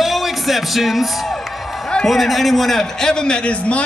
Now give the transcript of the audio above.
No exceptions. More than anyone I've ever met. It is my